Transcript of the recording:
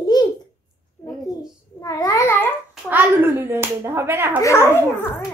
লিখ নাকি? না, দাঁড়া দাঁড়া। আলু লু লু লু, হবে না, হবে না। হবে না।